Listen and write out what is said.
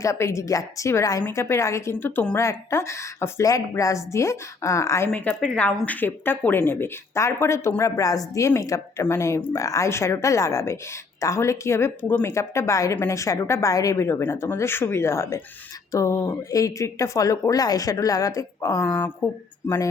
মেকআপে যাচ্ছি। এবার আই মেকআপের আগে কিন্তু তোমরা একটা ফ্ল্যাট ব্রাশ দিয়ে আই মেকআপের রাউন্ড শেপটা করে নেবে। তারপরে তোমরা ব্রাশ দিয়ে মেকআপটা মানে আই শ্যাডোটা লাগাবে। তাহলে কী হবে, পুরো মেকআপটা বাইরে মানে শ্যাডোটা বাইরে বেরোবে না, তোমাদের সুবিধা হবে। তো এই ট্রিকটা ফলো করলে আই শ্যাডো লাগাতে খুব মানে।